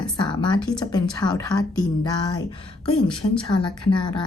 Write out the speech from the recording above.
สามารถที่จะเป็นชาวธาตุดินได้ ก็อย่างเช่นชาวลัคนารา